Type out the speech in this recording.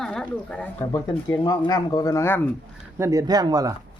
แล้วดูก็ได้ แต่บ่เก่งเนาะงานมันก็บ่เป็นว่างานเงินเดือนแพงบ่ล่ะ